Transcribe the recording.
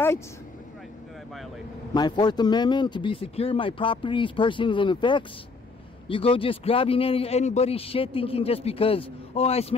Rights. Which right did I violate? My Fourth Amendment to be secure my properties, persons, and effects. You go just grabbing anybody's shit thinking just because, oh, I smell.